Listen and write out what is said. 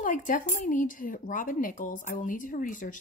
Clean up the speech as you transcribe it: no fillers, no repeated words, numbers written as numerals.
Like, definitely need to, Robin Nichols, I will need to research.